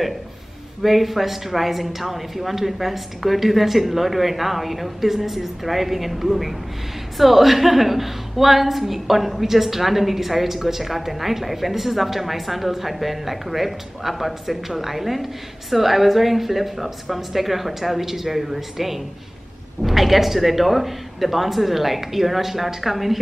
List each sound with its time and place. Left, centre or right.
0.8 s a woman's voice: centre